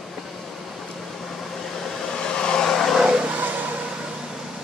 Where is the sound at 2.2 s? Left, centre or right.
Left.